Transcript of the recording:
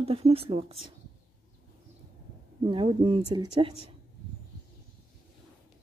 في نفس الوقت. نعاود ننزل لتحت.